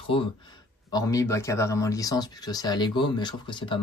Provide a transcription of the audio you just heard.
Trouve. Hormis bah, qu'il n'y a pas vraiment de licence puisque c'est à Lego, mais je trouve que c'est pas mal.